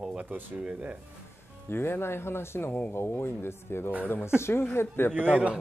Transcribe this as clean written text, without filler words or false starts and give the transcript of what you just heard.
方が年上で。言えない話の方が多いんですけど、でも周平ってやっぱ多分。